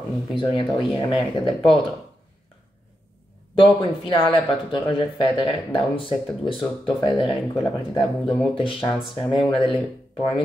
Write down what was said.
Non bisogna togliere meriti a Del Potro. Dopo in finale ha battuto Roger Federer da un set a 2 sotto. Federer in quella partita ha avuto molte chance, per me è una delle probabilmente.